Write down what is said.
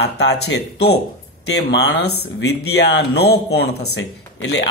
માતા છે, તો તે માણસ વિદ્યાનો કોણ થશે? એટલે.